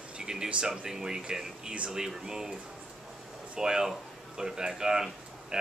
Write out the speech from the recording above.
If you can do something where you can easily remove the foil, put it back on,